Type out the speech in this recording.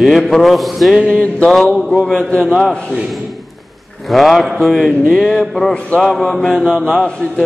И прости ни дълговете наши, както и ние прощаваме на нашите.